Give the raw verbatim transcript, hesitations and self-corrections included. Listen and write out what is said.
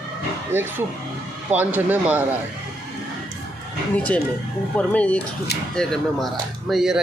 एक सौ पाँच एम एम आ रहा है नीचे में, ऊपर में एक सौ एक एम एम आ रहा है। मैं ये।